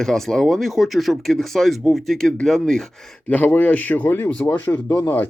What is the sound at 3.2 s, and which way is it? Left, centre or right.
Speech, left.